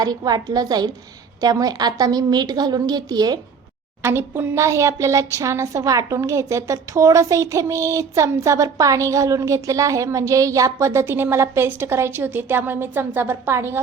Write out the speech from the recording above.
बारीक वाटलं जाईल. त्यामुळे आता मी मीठ घालून घेते आणि पुन्हा हे आपल्याला छान असं वाटून घ्यायचं आहे. तर थोडंसं इथे मी चमचाभर पाणी घालून घेतलेलं आहे, म्हणजे या पद्धतीने मला पेस्ट करायची होती, त्यामुळे मी चमचाभर पाणी घालून.